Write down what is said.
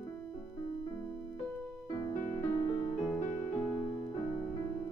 (no speech)